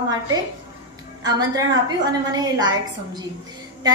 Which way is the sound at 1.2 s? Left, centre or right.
Centre.